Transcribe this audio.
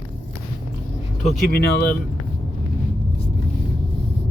TOKİ binaların.